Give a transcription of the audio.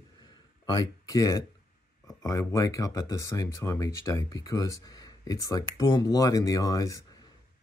I wake up at the same time each day because it's like, boom, light in the eyes.